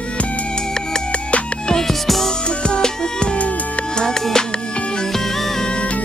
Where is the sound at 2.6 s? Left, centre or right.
Left.